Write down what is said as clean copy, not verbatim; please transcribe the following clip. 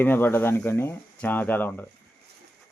మీద పడ్డదానికని చాలా తేడా ఉంటుంది.